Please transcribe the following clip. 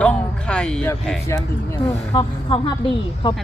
ຕ້ອງໄຂ່ແພງ เขาฮับดี เขา